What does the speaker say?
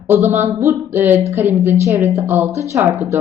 O zaman bu karemizin çevresi 6 çarpı 4.